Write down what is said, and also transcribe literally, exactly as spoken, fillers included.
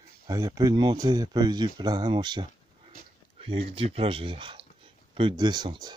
Il n'y a pas eu de montée, il n'y a pas eu du plat, hein, mon chien. Il n'y a eu que du plat, je veux dire. Pas eu de descente.